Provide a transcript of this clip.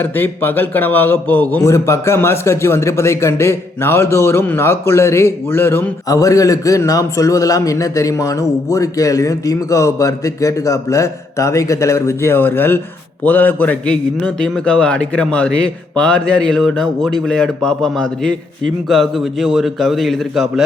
பகல் கனவாக போகும். ஒரு பக்க மாஸ் கட்சி வந்திருப்பதைக் கண்டு நாள்தோறும் நாக்குளறி உளரும் அவர்களுக்கு நாம் சொல்வதெல்லாம் என்ன தெரியுமான்னு ஒவ்வொரு கேள்வியும் திமுகவை பார்த்து கேட்டுக்காப்புல தவெக தலைவர் விஜய் அவர்கள். போதாத குறைக்கு இன்னும் திமுகவை அடிக்கிற மாதிரி பாரதியார் எழுதின ஓடி விளையாடு பாப்பா மாதிரி திமுகவுக்கு விஜய் ஒரு கவிதை எழுதியிருக்காப்புல.